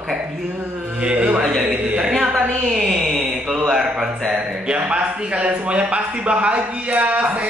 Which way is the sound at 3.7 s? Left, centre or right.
Centre.